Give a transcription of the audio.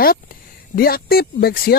Dia aktif baik siang.